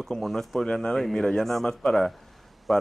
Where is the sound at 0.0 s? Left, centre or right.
Centre.